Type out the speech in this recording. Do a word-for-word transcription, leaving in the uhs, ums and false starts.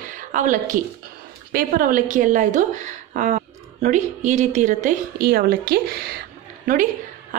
ಅವಲಕ್ಕಿ, ಪೇಪರ್ ಅವಲಕ್ಕಿ ಎಲ್ಲ ಇದು. ನೋಡಿ, ಈ ರೀತಿ ಇರುತ್ತೆ ಈ ಅವಲಕ್ಕಿ. ನೋಡಿ.